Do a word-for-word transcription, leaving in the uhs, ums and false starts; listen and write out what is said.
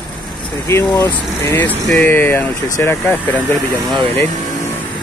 Seguimos en este anochecer acá esperando el Villanueva Belén.